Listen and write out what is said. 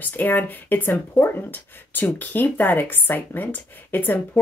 And it's important to keep that excitement. It's important.